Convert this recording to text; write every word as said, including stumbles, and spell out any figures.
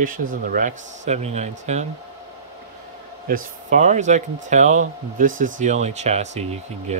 In the Rack seventy-nine ten. As far as I can tell, this is the only chassis you can get.